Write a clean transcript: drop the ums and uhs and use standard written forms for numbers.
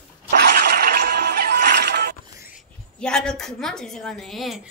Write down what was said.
야, 너 그만 재생하네.